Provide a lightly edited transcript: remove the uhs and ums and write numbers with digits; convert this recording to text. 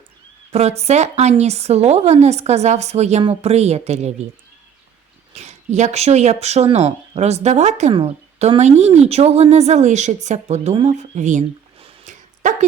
Про це ані слова не сказав своєму приятелеві. Якщо я пшоно роздаватиму, то мені нічого не залишиться, подумав він. Так і